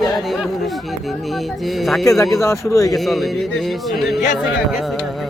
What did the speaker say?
মুর্শিদ নিজে ঝাঁকে ঝাঁকে যাওয়া শুরু হয়ে গেছে অলরেডি। দেশে।